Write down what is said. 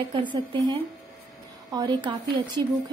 कर सकते हैं और ये काफ़ी अच्छी बुक है।